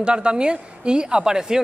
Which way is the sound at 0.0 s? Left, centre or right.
Right.